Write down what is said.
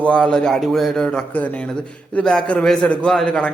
പോകാനുള്ള ഒരു അടിപൊളിയായിട്ട് ട്രക്ക് തന്നെയാണിത്. ഇത് ബാക്ക് റിവേഴ്സ് എടുക്കുക, അതിൽ.